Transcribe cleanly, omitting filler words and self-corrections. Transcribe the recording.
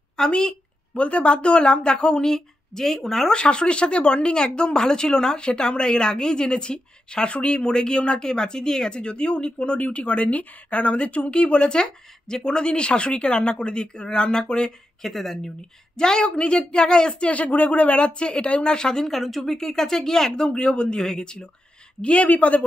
আমি বলতে বাধ্য হলাম, দেখো উনি যেই ওনারও শাশুড়ির সাথে বন্ডিং একদম ভালো ছিল না, সেটা আমরা এর আগেই জেনেছি। শাশুড়ি মরে গিয়ে ওনাকে বাঁচিয়ে দিয়ে গেছে, যদিও উনি কোনো ডিউটি করেননি, কারণ আমাদের চুমকিই বলেছে যে কোনো দিনই শাশুড়িকে রান্না করে খেতে দেননি উনি। যাই হোক, নিজের জায়গায় এসছে, এসে ঘুরে ঘুরে বেড়াচ্ছে, এটাই ওনার স্বাধীন। কারণ চুমকির কাছে গিয়ে একদম গৃহবন্দী হয়ে গেছিলো, গিয়ে বিপদে।